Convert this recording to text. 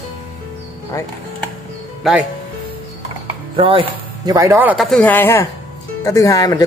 Đấy. Đây. Rồi, như vậy đó là cách thứ hai ha. Cách thứ hai mình.